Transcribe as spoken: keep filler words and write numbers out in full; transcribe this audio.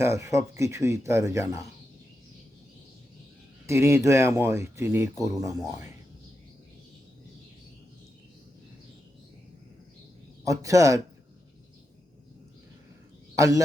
সব কিছুই তার জানা। তিনি দয়াময়, তিনি করুণাময়। অর্থাৎ আল্লাহ।